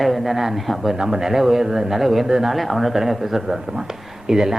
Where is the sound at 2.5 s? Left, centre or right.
Centre.